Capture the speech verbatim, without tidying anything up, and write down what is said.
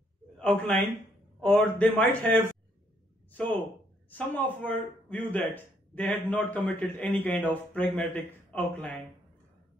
Outline, or they might have. So some of our view that they had not committed any kind of pragmatic outline.